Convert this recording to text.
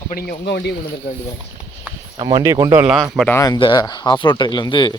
அப்போ நீங்கள் உங்கள் வண்டியை கொண்டு வந்துருக்க வேண்டியது. நம்ம வண்டியை கொண்டு வரலாம். பட் ஆனால் இந்த of road trail வந்து.